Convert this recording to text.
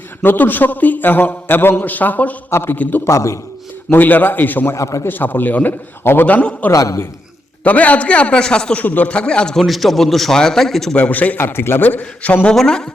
নতুন শক্তি এবং সাহস আপনি কিন্তু পাবেন। মহিলারা এই সময় আপনাকে সাফল্যে অনেক অবদানও রাখবেন। তবে আজকে আপনার স্বাস্থ্য সুন্দর থাকবে। আজ ঘনিষ্ঠ বন্ধু সহায়তায় কিছু ব্যবসায়ী আর্থিক লাভের সম্ভাবনা।